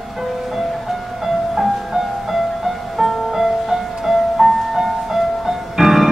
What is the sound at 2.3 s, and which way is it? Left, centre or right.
Music, centre.